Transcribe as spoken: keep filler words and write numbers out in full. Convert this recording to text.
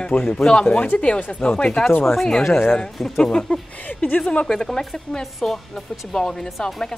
Pelo Depois, depois do treino. amor de Deus, né? Não, tem que tomar, senão já era. Né? Tem que tomar. Me diz uma coisa, como é que você começou no futebol, Vinição? Como é que é